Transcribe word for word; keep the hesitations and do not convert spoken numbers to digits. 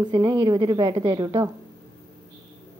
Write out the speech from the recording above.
ഇരുപത് രൂപയായിട്ട് തരും കേട്ടോ.